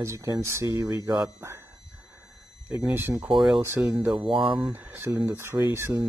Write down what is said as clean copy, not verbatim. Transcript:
As you can see, we got ignition coil, cylinder 1, cylinder 3, cylinder